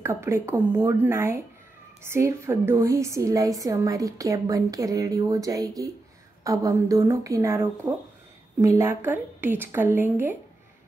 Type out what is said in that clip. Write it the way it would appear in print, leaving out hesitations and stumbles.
कपड़े को मोड़ना है। सिर्फ दो ही सिलाई से हमारी कैप बन के रेडी हो जाएगी। अब हम दोनों किनारों को मिलाकर स्टिच कर लेंगे।